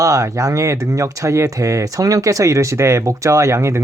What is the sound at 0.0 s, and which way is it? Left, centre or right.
Speech, right.